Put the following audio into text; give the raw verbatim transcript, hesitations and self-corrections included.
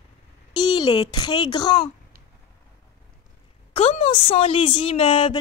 Il est très grand. Comment sont les immeubles?